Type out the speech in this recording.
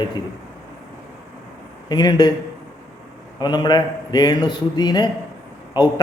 തീരും. എങ്ങനെയുണ്ട്? അപ്പം നമ്മുടെ രേണുസുധീനെ.